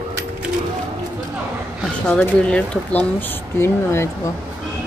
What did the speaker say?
Aşağıda birileri toplanmış. Düğün mü var acaba?